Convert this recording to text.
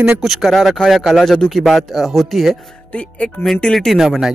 ने कुछ करा रखा या काला जादू की बात होती है तो एक मेंटेलिटी ना बनाए।